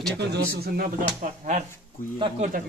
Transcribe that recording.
مےٚ کُن دوست وٕچھُن نہ بہٕ دَپہٕ پَتہٕ ہر۔ تَتھ کوٚر تَتھ۔